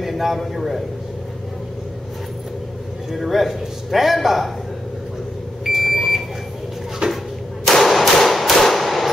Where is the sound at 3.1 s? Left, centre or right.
Centre.